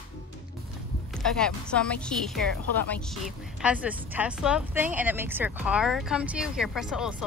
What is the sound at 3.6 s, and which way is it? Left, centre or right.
Speech, centre.